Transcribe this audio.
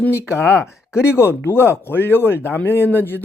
그리고 누가 권력을 남용했는지도.